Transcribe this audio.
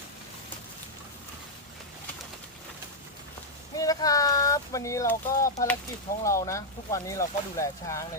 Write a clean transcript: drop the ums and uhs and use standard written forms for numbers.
นี่นะครับ วันนี้เราก็ภารกิจของเรานะ ทุกวันนี้เราก็ดูแลช้างใน